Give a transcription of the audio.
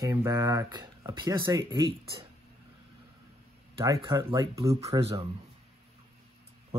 Came back a PSA 8. Die cut light blue prism.